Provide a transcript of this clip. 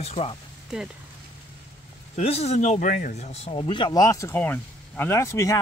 This crop. Good. So this is a no-brainer. So we got lots of corn. Unless we have.